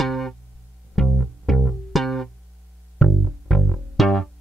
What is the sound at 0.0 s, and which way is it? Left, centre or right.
Music, centre.